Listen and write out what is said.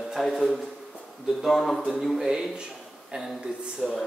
Titled The Dawn of the New Age, and it's